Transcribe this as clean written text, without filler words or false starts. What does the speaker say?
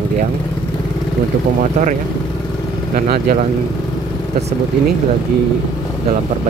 Liang untuk pemotor ya, karena jalan tersebut ini lagi dalam perbaikan.